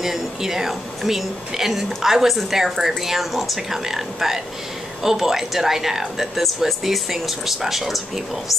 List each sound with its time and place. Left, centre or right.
0.0 s a woman's voice: centre